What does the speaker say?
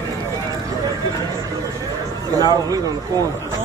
And I was waiting on the corner.